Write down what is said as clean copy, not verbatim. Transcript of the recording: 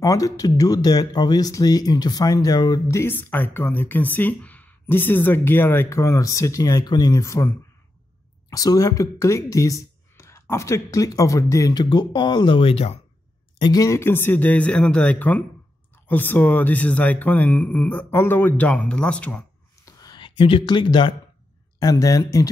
In order to do that, obviously you need to find out this icon. You can see this is the gear icon or setting icon in your phone. So we have to click this. After click over there, you need to go all the way down. Again, you can see there is another icon. Also, this is the icon, and all the way down, the last one. You need to click that, and then you need to